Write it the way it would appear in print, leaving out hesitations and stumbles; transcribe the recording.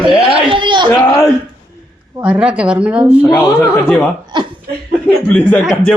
వర్రాక్ ఎవరి మీద? అక్క, ఒకసారి కట్ చేయవా ప్లీజ్? కట్.